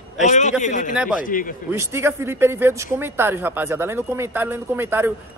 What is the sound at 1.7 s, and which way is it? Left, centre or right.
Speech, centre.